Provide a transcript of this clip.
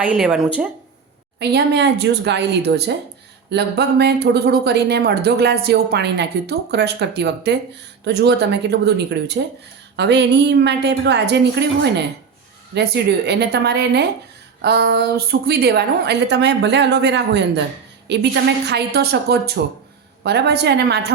ગાળી લેવાનું છે. અહીંયા મેં આ જ્યુસ ગાળી લીધો છે. લગભગ મેં થોડું થોડું કરીને એમ અડધો ગ્લાસ જેવું પાણી નાખ્યું હતું ક્રશ કરતી વખતે. તો જુઓ તમે, કેટલું બધું નીકળ્યું છે. હવે એની માટે પેલું આજે નીકળ્યું હોય ને રેસિડ્યુ, એને તમારે એને સૂકવી દેવાનું. એટલે તમે ભલે એલોવેરા હોય અંદર, એ બી તમે ખાઈ તો શકો જ છો, બરાબર છે? અને માથા.